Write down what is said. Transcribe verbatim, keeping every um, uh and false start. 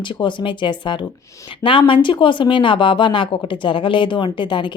మంచి కోసమే చేస్తారు. నా మంచి కోసమే నా బాబా నాకు ఒకటి జరగలేదు అంటే దానికి.